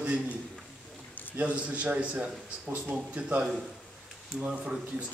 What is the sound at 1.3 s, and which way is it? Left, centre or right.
A man's voice, right.